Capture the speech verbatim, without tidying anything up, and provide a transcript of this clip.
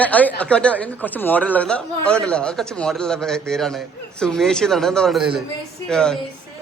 ഒക്കെ മറ്റേ കുറച്ച് മോഡലുള്ള അതുണ്ടല്ലോ, അത് കുറച്ച് മോഡലുള്ള പേരാണ് സുമേഷ് എന്നാണ്. എന്താ പറയുന്നത്?